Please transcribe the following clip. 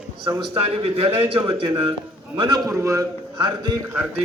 संस्था आणि विद्यालयाच्या वतीनं मनपूर्वक हार्दिक हार्दिक.